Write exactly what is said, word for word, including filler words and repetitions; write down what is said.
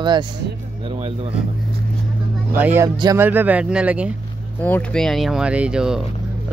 बस मेरा मोबाइल तो बनाना। भाई अब जमल पे बैठने लगे, ऊँट पे, यानी हमारे जो।